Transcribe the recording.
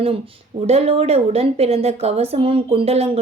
உடலோடு உடன் பிறந்த கவசமும் குண்டலங்களும்.